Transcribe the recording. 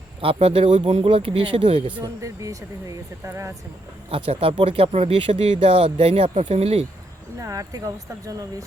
আপনাদের ওই বোনগুলো কি বিয়ে শাদী হয়ে গেছে? বোনদের বিয়ে শাদী হয়ে গেছে, তারা আছে। আচ্ছা, তারপরে কি আপনারা বিয়ে শাদী দেয়নি আপনার ফ্যামিলি? না, আর্থিক অবস্থার জন্য বিয়ে।